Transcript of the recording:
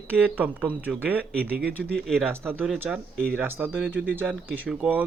টমটম যোগে এদিকে যদি এই রাস্তা ধরে যান, এই রাস্তা ধরে যদি যান কিশোরগঞ্জ।